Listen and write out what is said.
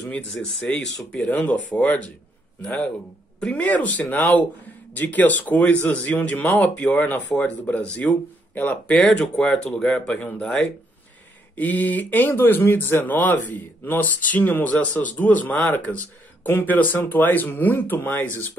2016, superando a Ford, né? O primeiro sinal de que as coisas iam de mal a pior na Ford do Brasil. Ela perde o quarto lugar para a Hyundai. E em 2019, nós tínhamos essas duas marcas com percentuais muito mais